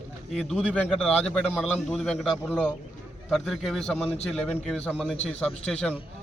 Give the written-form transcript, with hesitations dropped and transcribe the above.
ఈ దూది వెంకట రాజపేట మండలం దూది వెంకటాపురంలో 33 kV సంబంధించి 11 kV సంబంధించి సబ్ స్టేషన్.